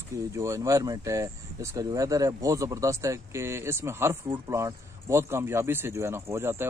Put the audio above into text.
की जो एनवायरनमेंट है, इसका जो वेदर है बहुत ज़बरदस्त है कि इसमें हर फ्रूट प्लांट बहुत कामयाबी से जो है ना हो जाता है।